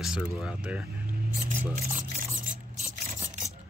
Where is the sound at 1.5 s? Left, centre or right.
Right.